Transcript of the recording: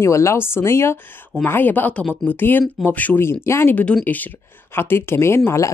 يولعوا الصينية. ومعايا بقى طماطمتين مبشورين يعني بدون قشر، حطيت كمان معلقه.